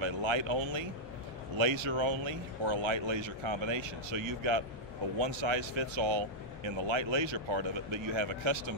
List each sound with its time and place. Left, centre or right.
0.0 s speech: right